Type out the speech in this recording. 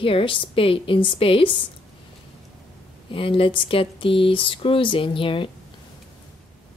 Here, in space. And let's get the screws in here.